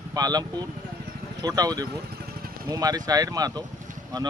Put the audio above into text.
પાલનપુર છોટાઉદેપુર. હું મારી સાઈડમાં હતો અને.